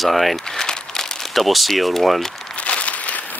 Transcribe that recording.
Design, double sealed one.